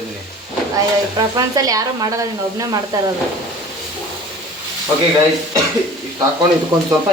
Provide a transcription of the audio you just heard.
ಅಯ್ಯೋ, ಈ ಪ್ರಪಂಚದಲ್ಲಿ ಯಾರು ಮಾಡಲ್ಲ, ನೀನು ಒಬ್ಬನೇ ಮಾಡ್ತಾ ಇರೋದು. ಓಕೆ ಗೈಸ್, ಇಷ್ಟು ಹಾಕೊಂಡು ಇದಕ್ಕೊಂದು ಸ್ವಲ್ಪ.